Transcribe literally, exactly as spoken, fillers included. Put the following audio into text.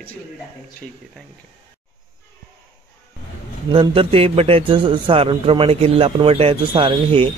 चिवली टाकायची. ठीक आहे, thank you. नंतर ते बटाट्याचं सारणप्रमाणे केलेलं आपण बटाट्याचं सारण हे.